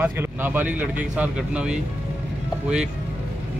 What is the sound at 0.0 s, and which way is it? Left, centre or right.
Speech, centre.